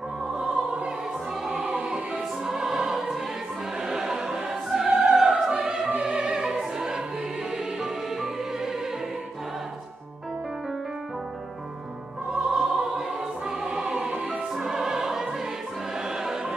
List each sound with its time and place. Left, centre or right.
1.5 s music: centre
1.8 s music: right
2.4 s music: centre
3.9 s opera: centre
7.5 s music: centre
12.3 s music: centre